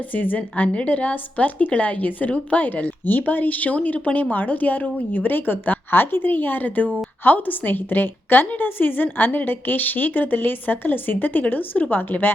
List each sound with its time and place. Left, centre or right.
0.1 s a woman's voice: left